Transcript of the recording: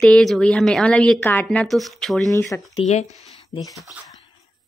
तेज हो गई हमें, मतलब ये काटना तो छोड़ ही नहीं सकती है, देख सकते।